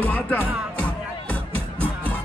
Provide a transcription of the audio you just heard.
Water.